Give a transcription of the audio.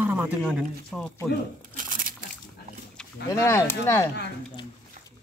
Ora mati ngandani sapa ya? Ini, sini.